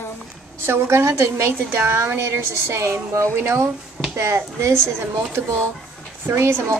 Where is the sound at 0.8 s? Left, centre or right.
Right.